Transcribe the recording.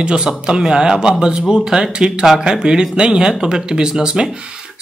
जो सप्तम में आया वह मजबूत है, ठीक ठाक है, पीड़ित नहीं है, तो व्यक्ति बिजनेस में।